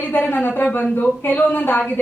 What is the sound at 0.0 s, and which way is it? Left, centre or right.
Speech, left.